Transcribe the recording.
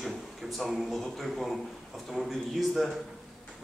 Таким самим логотипом автомобіль їздить.